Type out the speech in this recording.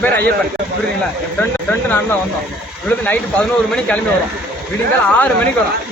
பேர் ஐயப்பன், புரியுதுங்களா? என் ஃப்ரெண்டு நான் தான் வந்தோம். விழுந்து நைட்டு 11 மணிக்கு கிளம்பி வரோம். விடிங்கால 6 மணிக்கு வரோம்.